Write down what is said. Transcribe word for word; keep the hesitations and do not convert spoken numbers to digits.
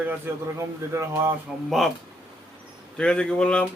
কাছে অত রকম লিডার হওয়া সম্ভব। ঠিক আছে, কি বললাম?